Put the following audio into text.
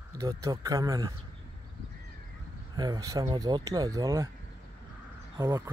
Do tog kamena. Evo, samo dotle, dole. Ovako.